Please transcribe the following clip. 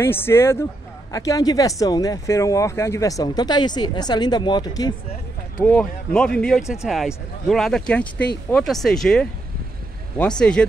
Bem cedo. Aqui é uma diversão, né? Feirão Orca é uma diversão. Então tá aí essa linda moto aqui por R$ 9.800. Do lado aqui a gente tem outra CG, uma CG.